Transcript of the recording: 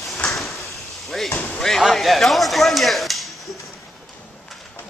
Wait, wait, wait. Don't record yet.